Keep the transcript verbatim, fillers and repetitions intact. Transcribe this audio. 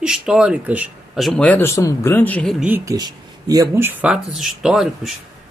Históricas. As moedas são grandes relíquias e alguns fatos históricos.